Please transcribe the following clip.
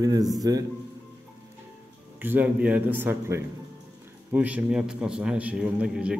Evinizde güzel bir yerde saklayın. Bu işlemi yaptıktan sonra her şey yoluna girecek.